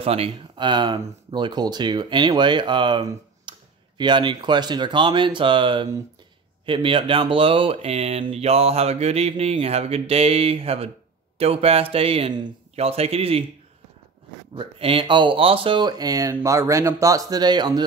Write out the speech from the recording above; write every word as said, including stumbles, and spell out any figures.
Funny. Um, really cool too. Anyway, um, if you got any questions or comments, um, hit me up down below, and y'all have a good evening, have a good day, have a dope ass day, and y'all take it easy. And oh, also, and my random thoughts today on this.